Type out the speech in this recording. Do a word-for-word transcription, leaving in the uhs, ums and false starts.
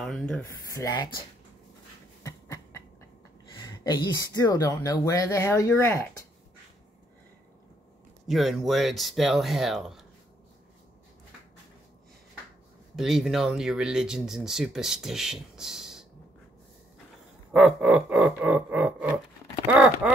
Or flat. And you still don't know where the hell you're at. You're in Words Spell Hell. Believing all your religions and superstitions.